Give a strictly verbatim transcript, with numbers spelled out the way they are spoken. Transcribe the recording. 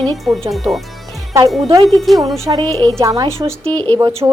Minute পর্যন্ত। তাই উদয় তিথি অনুসারে এই জামাই ষষ্ঠী এবছর।